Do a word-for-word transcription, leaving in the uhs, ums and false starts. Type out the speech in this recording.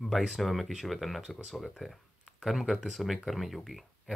बाईस नवंबर की शिवतन में आप सबका स्वागत है। कर्म करते समय कर्म योगी।